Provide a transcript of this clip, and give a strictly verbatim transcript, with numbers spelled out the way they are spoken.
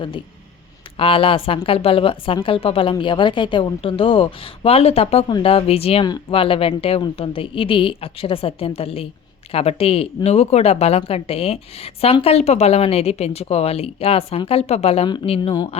అలా సంకల్ప సంకల్ప బలం ఎవరికైతే ఉంటుందో వాళ్ళు తప్పకుండా విజయం వాళ్ళ వెంటే ఉంటుంది. ఇది అక్షర సత్యం తల్లి. కాబట్టి నువ్వు కూడా బలం కంటే సంకల్ప బలం అనేది పెంచుకోవాలి. ఆ సంకల్ప బలం నిన్ను.